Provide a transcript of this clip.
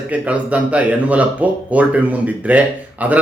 ಕಳಿಸಿದಂಥ ಎನ್ವಲಪ್ಪು ಕೋರ್ಟಿನ ಮುಂದಿದ್ದರೆ ಅದರ.